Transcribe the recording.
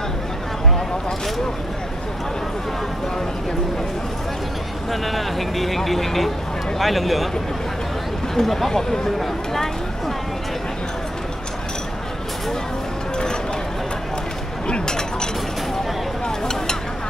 นั่นนั่นเฮงดีเฮงดีเฮงดีป้ายเหลืองๆ คุณขอเปลี่ยนมือหน่อย